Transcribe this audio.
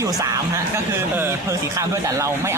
อยู่3ฮะก็คือมีเพลิงสีครามด้วยแต่เราไม่